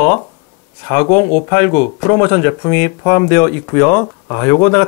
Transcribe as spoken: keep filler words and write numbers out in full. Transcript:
사공오팔구 프로모션 제품이 포함되어 있고요. 아, 요거 내가